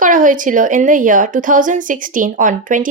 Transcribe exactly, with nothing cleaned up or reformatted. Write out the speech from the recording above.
করা হয়েছিল in the year two thousand sixteen on twenty.